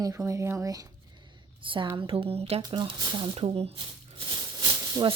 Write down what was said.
นี่พ่อแม่พี่น้องเอ้ย สามถุงจักเนาะ สามถุง ว่า